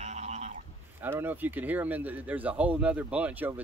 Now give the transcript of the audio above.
I don't know if you can hear them in there's a whole nother bunch over